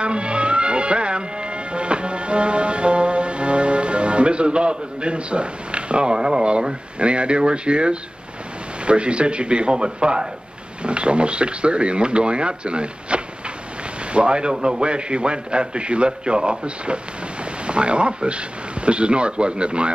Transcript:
Oh, Pam. Mrs. North isn't in, sir. Oh, hello, Oliver. Any idea where she is? Well, she said she'd be home at 5. It's almost 6:30, and we're going out tonight. Well, I don't know where she went after she left your office, sir. My office? Mrs. North wasn't at my